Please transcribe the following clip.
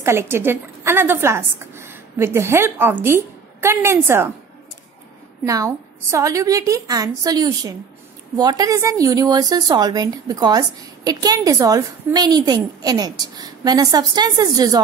Collected in another flask with the help of the condenser. Now, solubility and solution. Water is an universal solvent because it can dissolve many things in it. When a substance is dissolved